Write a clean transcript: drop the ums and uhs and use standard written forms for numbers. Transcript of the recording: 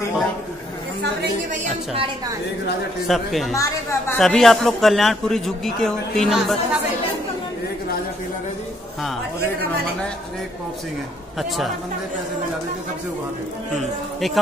अच्छा, सबके हैं। सभी आप लोग कल्याणपुरी झुग्गी के हो? 3 नंबर। एक राजा टेलर है जी। हाँ। और एक रमन है और एक पॉप सिंह है। अच्छा। बंदे पैसे ले जाते थे सबसे उठा के। एक।